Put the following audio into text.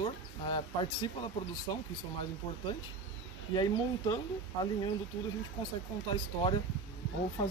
Participa da produção, que isso é o mais importante, e aí montando, alinhando tudo, a gente consegue contar a história ou fazer.